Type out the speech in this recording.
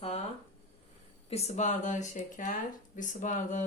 1 su bardağı şeker, 1 su bardağı.